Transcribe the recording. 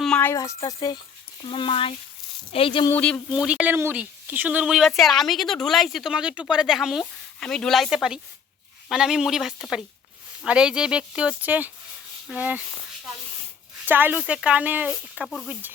মাই ভাজতাছে, আমার মাই। এই যে মুড়ি, মুড়ি মুড়ি কি সুন্দর মুড়ি ভাজছে। আর আমি কিন্তু ঢুলাইছি, তোমাকে একটু পরে দেখামু, আমি ঢুলাইতে পারি, মানে আমি মুড়ি ভাজতে পারি। আর এই যে ব্যক্তি হচ্ছে চাইলু, সে কানে কাপড় গুজছে।